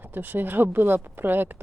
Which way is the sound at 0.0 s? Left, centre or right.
Right.